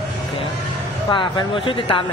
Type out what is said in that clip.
โอเคครับฝากแฟนมวยช่วยติดตามหน่อย